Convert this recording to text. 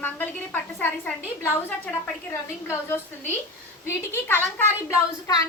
మంగళగిరి పట్టు శారీస్ అండి. బ్లౌజ్ వచ్చేటప్పటికి రన్నింగ్ బ్లౌజ్ వస్తుంది. వీటికి కలంకారీ బ్లౌజ్ కానీ.